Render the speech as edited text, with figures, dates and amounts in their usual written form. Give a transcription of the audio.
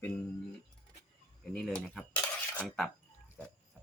เป็นนี้เลยนะครับทางตับจะ